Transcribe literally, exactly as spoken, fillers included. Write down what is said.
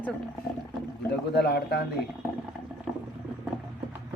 గుదగుదలు ఆడుతాంది.